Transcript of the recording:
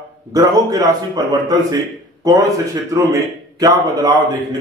ग्रहों के राशि परिवर्तन से कौन से क्षेत्रों में क्या बदलाव देखने